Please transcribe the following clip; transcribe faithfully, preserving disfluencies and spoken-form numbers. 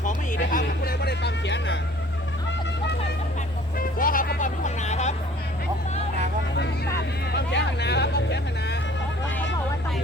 ของมาอีกนะครับผู้ใดไม่ได้ปั๊มเขียนน่ะ ว่าครับเขาปั๊มอยู่ข้างหน้าครับ ปั๊มแขนข้างหน้าครับปั๊มแขนข้างหน้า เขาบอกว่าต้อง